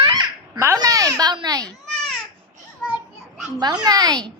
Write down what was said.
বাউ নাই, বাউ নাই, বাউ নাই।